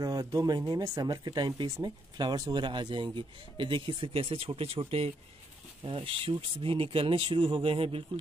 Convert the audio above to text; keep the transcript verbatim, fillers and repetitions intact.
दो महीने में समर के टाइम पे इसमें फ्लावर्स वगैरह आ जाएंगे। ये देखिए इसके कैसे छोटे छोटे शूट्स भी निकलने शुरू हो गए हैं, बिल्कुल।